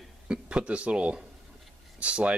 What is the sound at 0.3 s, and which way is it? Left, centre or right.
Speech, right.